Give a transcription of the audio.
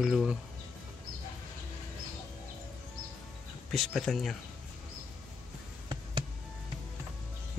Dulu. Habis badannya.